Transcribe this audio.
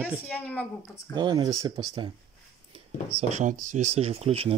Вес я не могу подсказать. Давай на весы поставим. Саша, весы же включены.